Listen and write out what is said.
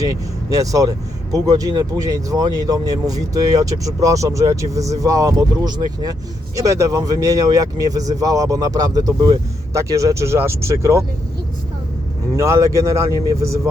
Nie, sorry. Pół godziny później dzwoni do mnie, mówi: ty, ja cię przepraszam, że ja cię wyzywałam od różnych, nie? Nie będę wam wymieniał, jak mnie wyzywała, bo naprawdę to były takie rzeczy, że aż przykro. No ale generalnie mnie wyzywała.